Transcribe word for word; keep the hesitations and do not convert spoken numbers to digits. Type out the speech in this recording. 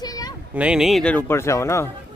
नहीं नहीं, इधर ऊपर से आओ ना।